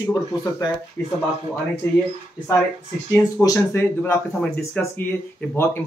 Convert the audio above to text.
के ऊपर पूछ सकता है, ये सब आपको आने चाहिए। ये सारे 16 क्वेश्चन है जो मैंने आपके सामने डिस्कस किए, ये बहुत।